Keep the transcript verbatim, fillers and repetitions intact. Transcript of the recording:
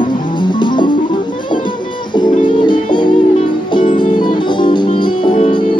(no speech)